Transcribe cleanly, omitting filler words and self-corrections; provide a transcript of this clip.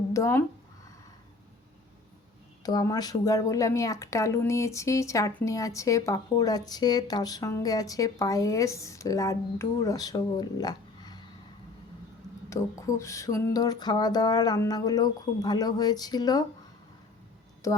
দম। তো আমার সুগার বলে আমি একটা আলু নিয়েছি। চাটনি আছে, পাঁপড় আছে, তার সঙ্গে আছে পায়েস, লাড্ডু, রসগোল্লা। তো খুব সুন্দর খাওয়া দাওয়া, রান্নাগুলোও খুব ভালো হয়েছিল। তো।